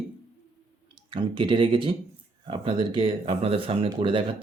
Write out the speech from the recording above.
আমি কেটে রেখেছি, আপনাদের সামনে করে দেখাচ্ছি।